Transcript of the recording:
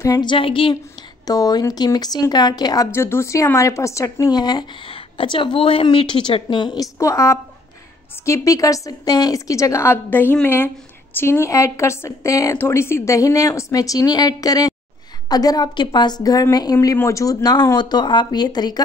फेंट जाएगी। तो इनकी मिक्सिंग करके अब जो दूसरी हमारे पास चटनी है, अच्छा वो है मीठी चटनी। इसको आप स्किप भी कर सकते हैं, इसकी जगह आप दही में चीनी ऐड कर सकते हैं। थोड़ी सी दही लें, उसमें चीनी ऐड करें। अगर आपके पास घर में इमली मौजूद ना हो तो आप ये तरीका।